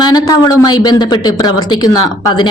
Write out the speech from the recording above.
വിമാനത്താവളവുമായി ബന്ധപ്പെട്ട് പ്രവർത്തിക്കുന്ന